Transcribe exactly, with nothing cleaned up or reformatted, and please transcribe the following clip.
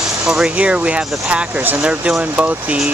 Over here we have the packers, and they're doing both the